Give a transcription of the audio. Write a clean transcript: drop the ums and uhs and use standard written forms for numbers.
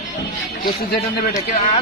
কচু যেটা নেবে এটা।